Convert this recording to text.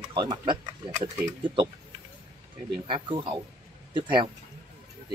Khỏi mặt đất và thực hiện tiếp tục cái biện pháp cứu hộ tiếp theo.